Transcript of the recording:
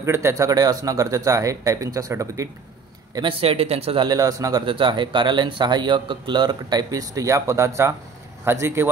त्याच्याकडे असणं गरजेचं आहे. टायपिंगचं certificate, MSCIT त्यांचं झालेलं असणं गरजेचं आहे. कार्यालयीन सहाय्यक, क्लर्क, टायपिस्ट या पदाचा खाजगी किंवा